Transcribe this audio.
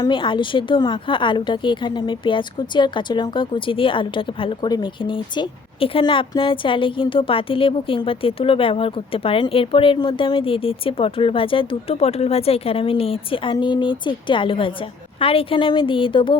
আমি আলু সেদ্ধ মাখা আলুটাকে এখানে আমি পেঁয়াজ কুচি আর কাঁচা লঙ্কা কুচি দিয়ে আলুটাকে ভালো করে মেখে নিয়েছি। এখানে আপনারা চাইলে কিন্তু পাতিলেবু কিংবা তেঁতুলও ব্যবহার করতে পারেন। এরপর এর মধ্যে আমি দিয়ে দিচ্ছি পটল ভাজা। দুটো পটল ভাজা এখানে আমি নিয়েছি আর নিয়ে নিয়েছি একটি আলু ভাজা। আর এখানে আমি দিয়ে দেবো।